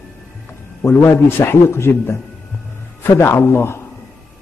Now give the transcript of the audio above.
والوادي سحيق جدا، فدعا الله.